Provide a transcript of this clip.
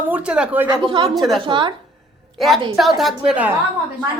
মুড়ছে দেখো, ওই দেখো মুড়ছে দেখো, একটাও থাকবে না।